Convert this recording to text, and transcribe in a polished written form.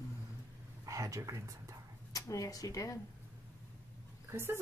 I had your green centaur. Yes, you did. Chris is